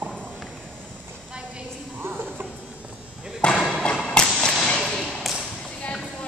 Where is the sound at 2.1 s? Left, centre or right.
Right.